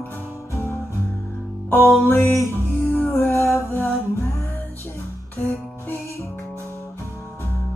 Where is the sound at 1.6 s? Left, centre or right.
Left.